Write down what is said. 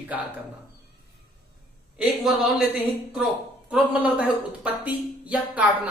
शिकार करना। एक वर्ब और लेते हैं क्रॉप। क्रॉप मतलब होता है उत्पत्ति या काटना।